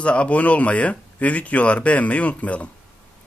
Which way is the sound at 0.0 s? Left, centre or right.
Left.